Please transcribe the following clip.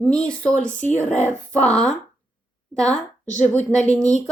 Мі, соль, сі, ре, фа. Да, живуть на лінійках.